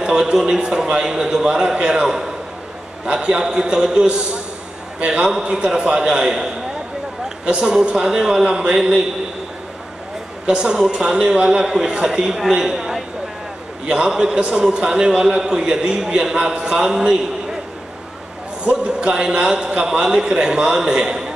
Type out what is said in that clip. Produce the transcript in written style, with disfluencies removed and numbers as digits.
तवज्जो नहीं फरमाई, मैं दोबारा कह रहा हूँ ताकि आपकी तवज्जो इस पैगाम की तरफ आ जाए। कसम उठाने वाला मैं नहीं, कसम उठाने वाला कोई खतीब नहीं, यहाँ पे कसम उठाने वाला कोई अदीब या नात खान नहीं, खुद कायनात का मालिक रहमान है।